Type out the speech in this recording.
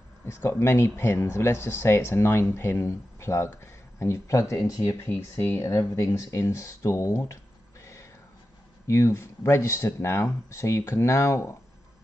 It's got many pins, but let's just say it's a 9-pin plug, and you've plugged it into your PC and everything's installed. You've registered now, so you can now